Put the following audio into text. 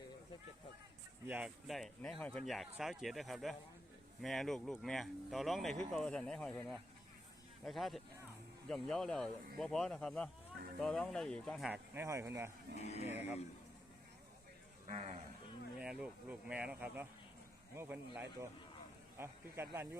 27ครับ อยากได้ในห้อยเพิ่นอยาก27นะครับเด้อ แม่ลูกลูกแม่ต่อรองได้คือเก่าว่าซั่นในห้อยเพิ่นว่า ราคา ย่อมเยาแล้วบ่พอนะครับเนาะต่อรองได้อีกต่างหากในห้อยเพิ่นว่านี่นะครับ เป็นแม่ลูกลูกแม่เนาะครับเนาะ งัวเพิ่นหลายตัว อ่ะพิกัดบ้านอยู่